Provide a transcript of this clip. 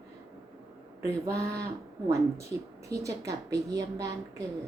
หรือว่าหวนคิดที่จะกลับไปเยี่ยมบ้านเกิด